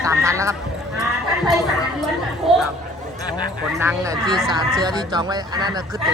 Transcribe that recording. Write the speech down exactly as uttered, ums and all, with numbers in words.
สามพันแล้วครับ อ่าท่านไพศาลล้วนประคุ คนนั่งเนี่ยที่สาดเสื้อที่จองไว้อันนั้นนะคือ